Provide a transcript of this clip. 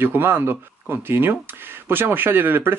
Comando, continue. Possiamo scegliere le preferenze.